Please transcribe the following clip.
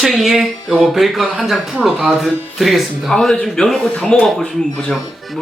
챙이에 요거 베이컨 한 장 풀로 다 드리겠습니다. 아, 근데 지면을 거의 다 먹어갖고 지금 뭐 제가.